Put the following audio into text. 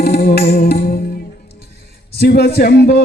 Shiva Shambho.